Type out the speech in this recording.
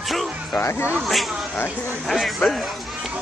Truth. I hear you. I hear you. Hey, man.